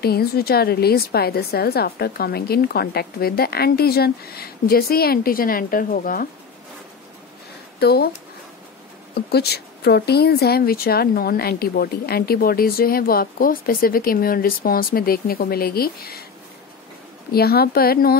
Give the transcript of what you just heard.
Which are released by the cells after coming in contact with the antigen. जैसे ही antigen enter होगा तो कुछ proteins हैं which are non antibody. Antibodies जो है वो आपको specific immune response में देखने को मिलेगी। यहाँ पर नॉन